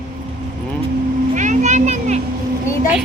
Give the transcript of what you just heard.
ம். நீ தான்.